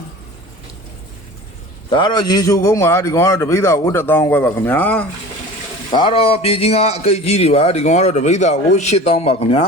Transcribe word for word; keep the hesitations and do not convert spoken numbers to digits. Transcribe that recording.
ဒါကတော့ရေချိုကုန်းပါ။ဒီကောင်ကတော့တပိဿာကိုတစ်သောင်းခွဲပါခင်ဗျာ။ဒါတော့ပြည်ကြီးငါးအကိတ်ကြီးတွေပါ။ဒီကောင်ကတော့တပိဿာကိုရှစ်သောင်းပါခင်ဗျာ။